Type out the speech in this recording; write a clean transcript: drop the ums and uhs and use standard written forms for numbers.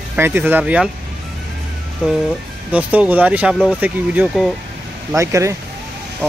35,000 रियाल। तो दोस्तों गुजारिश आप लोगों से कि वीडियो को लाइक करें।